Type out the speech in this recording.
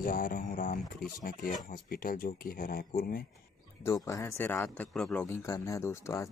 जा रहा हूँ रामकृष्ण केयर हॉस्पिटल, जो कि है रायपुर में। दोपहर से रात तक पूरा ब्लॉगिंग करना है दोस्तों आज।